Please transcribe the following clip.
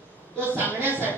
तो सांगण्यासाठी.